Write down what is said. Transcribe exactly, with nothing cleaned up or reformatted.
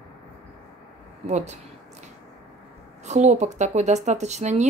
Вот. Хлопок такой достаточно нежный.